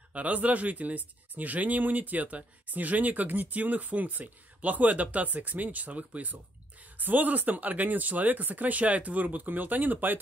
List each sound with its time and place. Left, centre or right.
0.1 s speech: right